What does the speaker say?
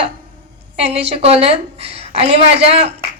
यांनी शिकवलं आणि माझ्या.